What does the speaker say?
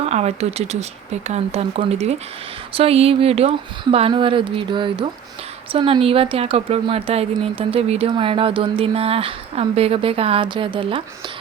ಆವತ್ತು ಚುಚ್ಚಿಸ್ಬೇಕಂತ ಅಂದ್ಕೊಂಡಿದ್ದೀವಿ. ಸೊ ಈ ವಿಡಿಯೋ ಭಾನುವಾರದ ವೀಡಿಯೋ ಇದು. ಸೊ ನಾನು ಇವತ್ತು ಯಾಕೆ ಅಪ್ಲೋಡ್ ಮಾಡ್ತಾ ಇದ್ದೀನಿ ಅಂತಂದರೆ, ವೀಡಿಯೋ ಮಾಡೋದೊಂದಿನ ಬೇಗ ಬೇಗ ಆದರೆ ಅದೆಲ್ಲ.